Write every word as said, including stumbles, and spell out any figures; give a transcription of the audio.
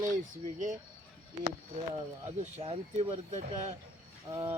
ಇಸ್ವಿಗೆ ಈ ಪ್ರ ಅದು ಶಾಂತಿವರ್ಧಕ.